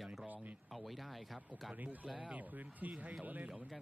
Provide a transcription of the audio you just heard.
ยังรองเอาไว้ได้ครับ โอกาสบุกแล้ว มีพื้นที่ให้ แต่ว่าเหนียวเหมือนกัน